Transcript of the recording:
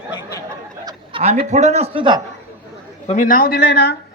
आम्ही पुढं नसतो जात. तुम्ही नाव दिलंय ना.